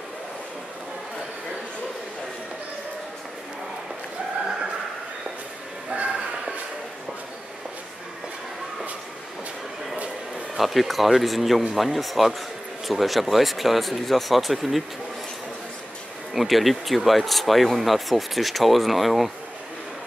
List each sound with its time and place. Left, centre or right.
10.6 s speech: centre
16.3 s speech: centre